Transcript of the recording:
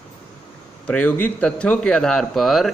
प्रायोगिक तथ्यों के आधार पर।